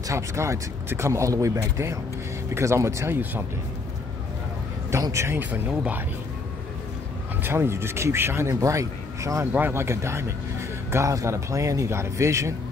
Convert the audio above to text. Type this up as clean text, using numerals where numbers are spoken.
Top sky to come all the way back down. Because I'm going to tell you something. Don't change for nobody. I'm telling you, just keep shining bright. Shine bright like a diamond. God's got a plan. He got a vision.